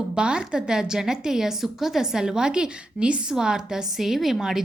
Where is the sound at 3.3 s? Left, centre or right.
Centre.